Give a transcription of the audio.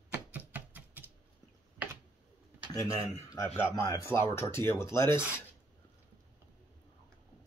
And then I've got my flour tortilla with lettuce.